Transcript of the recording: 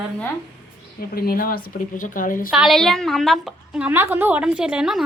பாருங்க எப்படி நிலவாசப்படி பூஜை காலையில். காலையில் நான் தான், எங்கள் அம்மாவுக்கு வந்து உடம்பு சரியில்லைன்னா.